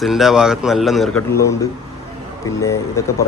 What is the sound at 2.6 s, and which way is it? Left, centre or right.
Speech, centre.